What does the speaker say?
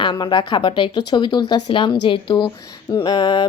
আমরা খাবারটা একটু ছবি তুলতেছিলাম, যেহেতু।